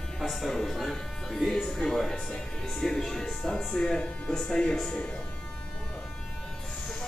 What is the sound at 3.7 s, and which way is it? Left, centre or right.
Electric shaver, centre.